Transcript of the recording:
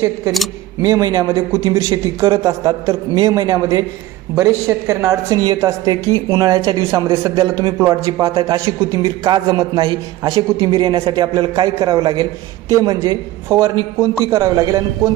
शेतकरी मे महिन्यामध्ये कोथिंबीर शेती करत असतात, तर मे महिन्यामध्ये बरेच शेतकऱ्यांना अडचणी येत असते की उन्हाळ्याच्या दिवसामध्ये सध्याला तुम्ही प्लॉट जी पाहतायत अशी कोथिंबीर का जमत नाही, अशी कोथिंबीर येण्यासाठी आपल्याला काय करावं लागेल, ते म्हणजे फवारणी कोणती करावी लागेल आणि.